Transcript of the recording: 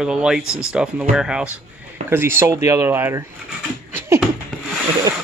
The lights and stuff in the warehouse because he sold the other ladder.